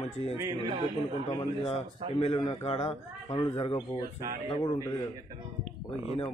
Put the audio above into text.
మంచిగా చేయించుకున్నాడు. ఇంకొక కొంతమంది ఎమ్మెల్యే ఉన్న కాడ పనులు జరగకపోవచ్చు, అట్లా కూడా ఉంటుంది కదా. ఈయన.